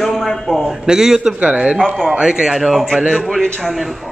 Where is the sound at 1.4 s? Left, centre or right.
Right.